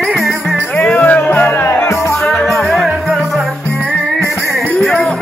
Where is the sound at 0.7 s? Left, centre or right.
Left.